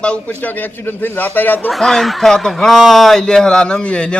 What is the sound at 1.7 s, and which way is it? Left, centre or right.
A man's voice, centre.